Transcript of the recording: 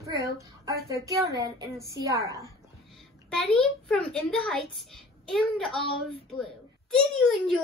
Brew, Arthur Gilman, and Ciara. Benny from In the Heights and Olive Blue. Did you enjoy?